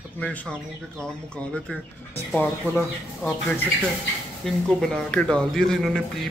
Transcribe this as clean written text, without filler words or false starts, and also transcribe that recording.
अपने शामों के काम मुका लेते हैं। स्पार्क वाला आप देख सकते हैं, इनको बना के डाल दिए थे इन्होंने पी।